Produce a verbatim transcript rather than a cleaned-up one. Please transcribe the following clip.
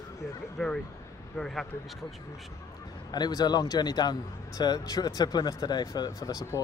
Yeah, very, very happy with his contribution. And it was a long journey down to to Plymouth today for, for the support.